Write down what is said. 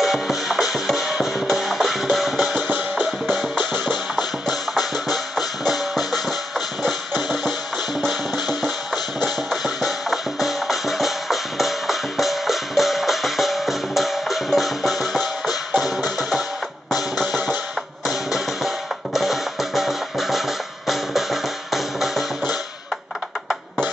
(no speech)